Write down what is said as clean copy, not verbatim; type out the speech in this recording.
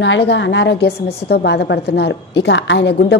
నాళ్లుగా అనారోగ్య సమస్యతో బాధపడుతున్నారు. ఇక ఆయన గుండె